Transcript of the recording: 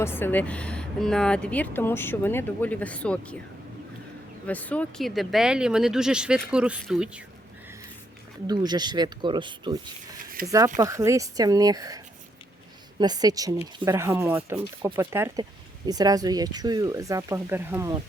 Виносили на двір, тому що вони доволі високі. Високі, дебелі, вони дуже швидко ростуть. Дуже швидко ростуть. Запах листя в них насичений бергамотом. Тако потерти, і зразу я чую запах бергамоту.